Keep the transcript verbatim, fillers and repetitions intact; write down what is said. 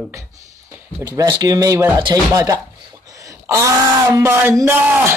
Would you rescue me when I take my back? Ah, my no!